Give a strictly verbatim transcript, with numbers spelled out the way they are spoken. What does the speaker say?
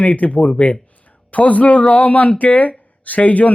ইতিপূর্বে। ফজলুর রহমানকে সেই জন্য।